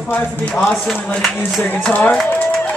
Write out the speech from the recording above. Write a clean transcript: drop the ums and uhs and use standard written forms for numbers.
Choir for being awesome and letting me use their guitar.